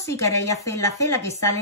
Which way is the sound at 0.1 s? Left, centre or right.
Centre.